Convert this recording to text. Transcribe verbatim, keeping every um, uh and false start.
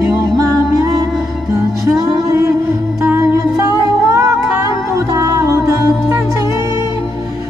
流满面的权利，但愿在我看不到的天际。